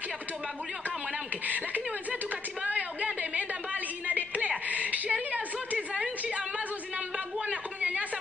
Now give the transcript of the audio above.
Ya kutobaguliwa kama mwanamke. Lakini wenzetu katiba yao ya Uganda imeenda mbali, ina declare sheria zote za nchi ambazo zinambagua na kumnyanyasa.